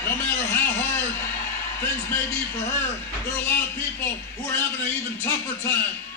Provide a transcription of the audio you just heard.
No matter how hard things may be for her, there are a lot of people who are having an even tougher time.